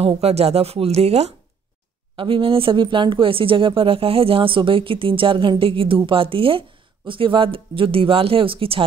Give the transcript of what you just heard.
होकर ज़्यादा फूल देगा। अभी मैंने सभी प्लांट को ऐसी जगह पर रखा है जहाँ सुबह की 3-4 घंटे की धूप आती है, उसके बाद जो दीवार है उसकी छाया।